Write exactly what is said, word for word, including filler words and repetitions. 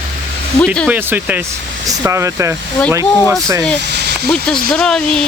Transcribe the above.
Будьте Підписуйтесь, ставите лайкоси. Лайкоси, будьте здорові.